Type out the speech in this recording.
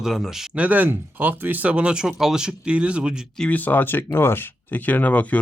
Roadrunner. Neden? Hot Wheels'te buna çok alışık değiliz. Bu ciddi bir sağa çekme var. Tekerine bakıyorum.